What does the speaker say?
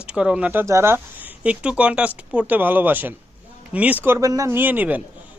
করা ওড়নাটা, যারা একটু কন্ট্রাস্ট পড়তে ভালোবাসেন মিস করবেন না, নিয়ে নেবেন।